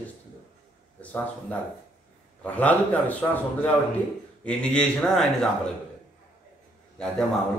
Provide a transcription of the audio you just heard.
చేస్తుంది. విశ్వాసం ఉండాలి. ప్రహ్లాదుడికి ఆ విశ్వాసం ఉంది కాబట్టి ఎన్ని చేసినా ఆయన చంపలేకపోయాడు. లేకపోతే మామూలు.